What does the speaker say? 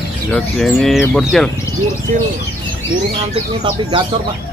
Lanjut, ini burcil. Burcil, burung antik nih tapi gacor Pak.